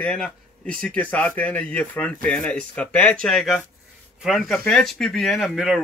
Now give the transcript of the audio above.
है ना, इसी के साथ है ना ये फ्रंट पे है ना इसका पैच आएगा। फ्रंट का पैच पे भी है ना मिरर।